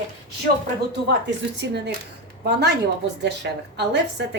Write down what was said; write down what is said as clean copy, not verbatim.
Що приготувати з уцінених бананів або з дешевих, але все-таки.